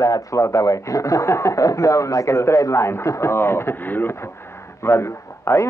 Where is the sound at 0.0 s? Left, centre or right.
Left.